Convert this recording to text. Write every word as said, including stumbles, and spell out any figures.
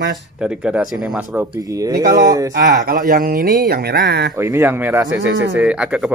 Mas. Dari garasi ini Mas Robi ki. Ini kalau ah kalau yang ini yang merah. Oh, ini yang merah, C C C C agak ke.